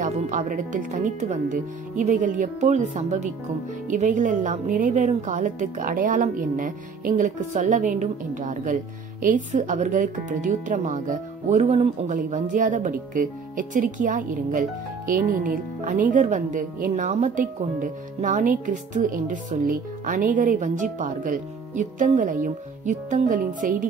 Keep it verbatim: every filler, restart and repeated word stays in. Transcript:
அவரிடத்தில் தனித்து வந்து, இவைகள் எப்பொழுது சம்பவிக்கும்? இவைகளெல்லாம் நிறைவேறும் காலத்துக்கு அடையாளம் என்ன? எங்களுக்கு சொல்ல வேண்டும் என்றார்கள். இயேசு அவர்களுக்கு பிரதியுத்தரமாக, ஒருவனும் உங்களை வஞ்சியாதபடிக்கு எச்சரிக்கையாயிருங்கள். ஏனெனில் அநேகர் வந்து என் நாமத்தைக் கொண்டு நானே கிறிஸ்து என்று சொல்லி அநேகரை வஞ்சிப்பார்கள். யுத்தங்களையும் யுத்தங்களின் செய்தி.